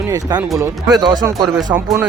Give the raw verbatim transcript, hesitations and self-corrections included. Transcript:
স্থানগুলো দর্শন করবে সম্পূর্ণ।